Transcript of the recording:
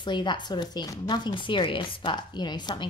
That sort of thing. Nothing serious, but you know, something.